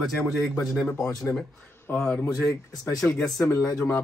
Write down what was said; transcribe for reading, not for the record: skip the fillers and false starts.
बचे हैं मुझे 1 बजने में पहुंचने में, और मुझे एक स्पेशल गेस्ट से मिलना है जो मैं।